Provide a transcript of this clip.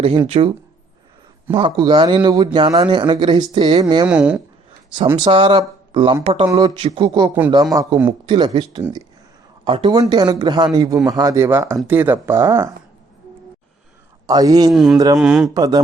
అనుగ్రహించు. మాకు కానీ నువ్వు జ్ఞానాన్ని అనుగ్రహిస్తే మేము సంసార లంపటంలో చిక్కుకోకుండా మాకు ముక్తి లభిస్తుంది. అటువంటి అనుగ్రహాన్ని ఇవ్వు మహాదేవ, అంతే తప్ప. ఐంద్రం పదం.